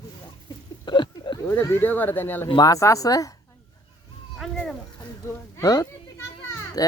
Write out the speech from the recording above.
ওই ভিডিও করে তাই। মাছ আছে। হ্যাঁ।